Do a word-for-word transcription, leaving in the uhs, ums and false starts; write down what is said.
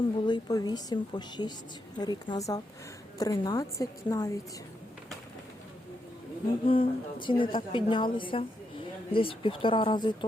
Були і по вісім, по шість рік назад, тринадцять навіть. Угу. Ціни так піднялися. Десь в півтора рази.